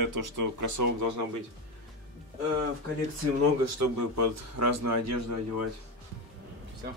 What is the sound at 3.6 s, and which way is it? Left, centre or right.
A man's voice, right.